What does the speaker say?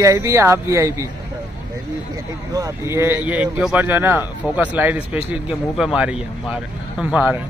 VIP आप VIP। ये इनके ऊपर जो है ना focus light specially इनके मुंह पे मारी है, मार मार।